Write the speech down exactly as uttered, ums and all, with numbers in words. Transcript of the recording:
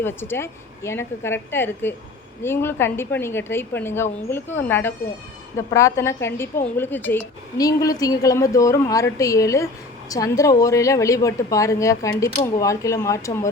வச்சுட்டேன். எனக்கு கரெக்டாக இருக்குது. நீங்களும் கண்டிப்பாக நீங்கள் ட்ரை பண்ணுங்கள், உங்களுக்கும் நடக்கும். இந்த பிரார்த்தனை கண்டிப்பாக உங்களுக்கு ஜெய். நீங்களும் திங்கட்கிழமை தோறும் ஆறு டு ஏழு சந்திர ஓரையில் வழிபட்டு பாருங்கள். கண்டிப்பாக உங்கள் வாழ்க்கையில் மாற்றம் வரும்.